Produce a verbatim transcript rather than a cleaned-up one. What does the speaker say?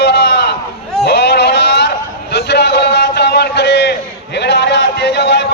कोण होणार दुसऱ्या गोलाचा मानकरी? इकडे आल्या तेजबाई.